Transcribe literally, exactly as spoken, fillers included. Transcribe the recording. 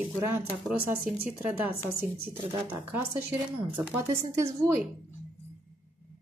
Siguranță, acolo s-a simțit trădat, s-a simțit trădat acasă și renunță. Poate sunteți voi.